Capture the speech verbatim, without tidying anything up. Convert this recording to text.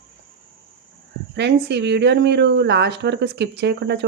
Friends, ఈ వీడియోని మీరు లాస్ట్ వరకు స్కిప్ చేయకుండా.